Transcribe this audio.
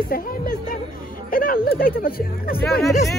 Said, hey, Miss Deborah. And I looked, they talking about you. I said, wait a minute, that's